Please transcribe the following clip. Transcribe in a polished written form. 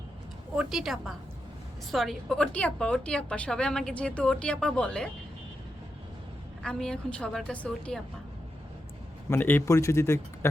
ওটি টাপা, সরি, ওটি আপা, ওটি আপা। সবাই আমাকে যেহেতু ওটি আপা বলে, আমি এখন সবার কাছে ওটি আপা। মানে এই পরিচয় দিতে।